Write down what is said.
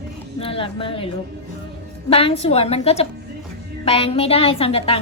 น่ารักมากเลยลูก บางส่วนมันก็จะ แปลงไม่ได้สังกะตัง